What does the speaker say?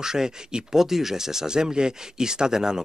I podiže se sa zemlje i stade na noge.